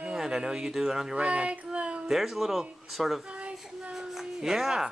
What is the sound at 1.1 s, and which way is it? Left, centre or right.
Speech, right.